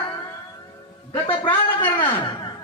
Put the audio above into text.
गतप्राण करणार.